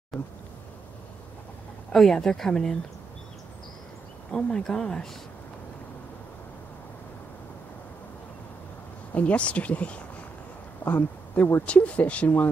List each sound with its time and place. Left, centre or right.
0.1 s speech: centre
1.9 s speech: centre
4.3 s speech: centre
9.1 s speech: left